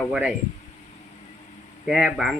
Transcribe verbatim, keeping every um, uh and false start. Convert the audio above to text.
บ่ได้ แต่บาง